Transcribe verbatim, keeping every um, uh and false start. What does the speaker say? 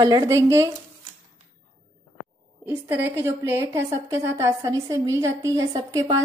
पलट देंगे। इस तरह के जो प्लेट है सबके साथ आसानी से मिल जाती है सबके पास।